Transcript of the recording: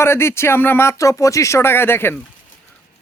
দিচ্ছি আমরা মাত্র 2500 টাকায়। দেখেন।